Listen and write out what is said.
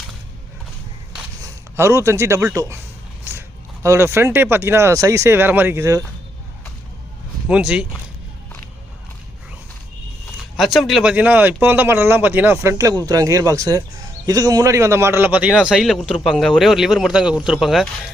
6522. அதோட ஃப்ரண்ட்டே பார்த்தீங்கன்னா சைஸே வேறு மாதிரி இருக்குது. மூஞ்சி ஹெச்எம்டியில் பார்த்தீங்கன்னா இப்போ வந்த மாடல்லாம் பார்த்தீங்கன்னா ஃப்ரண்ட்டில் கொடுத்துருவாங்க கியர் பாக்ஸு. இதுக்கு முன்னாடி வந்த மாடலில் பார்த்தீங்கன்னா சைடில் கொடுத்துருப்பாங்க. ஒரே ஒரு லிவர் மட்டும் தான் கொடுத்துருப்பாங்க.